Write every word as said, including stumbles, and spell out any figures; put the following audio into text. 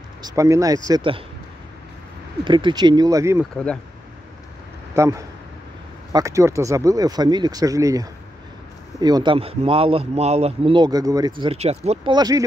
Вспоминается это «Приключения неуловимых», когда там актер-то забыл его фамилию, к сожалению. И он там мало, мало, много, говорит, взрывчатки. Вот положили.